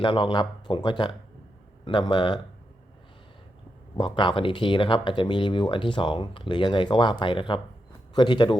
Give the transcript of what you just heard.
และรองรับผมก็จะ นำมา บอกกล่าวกันอีกทีนะครับ อาจจะมีรีวิวอันที่ 2 หรือยังไงก็ว่าไปนะครับ เพื่อที่จะดู